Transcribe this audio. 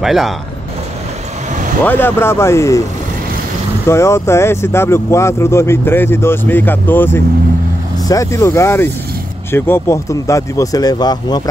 Vai lá. Olha a braba aí. Toyota SW4 2013 2014, 7 lugares. Chegou a oportunidade de você levar uma para